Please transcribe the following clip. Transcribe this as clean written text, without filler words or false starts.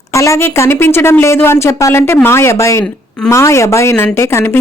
అలాగే కనిపించడం లేదు అని చెప్పాలంటే మా యబైన్. మా యబైన్ అంటే.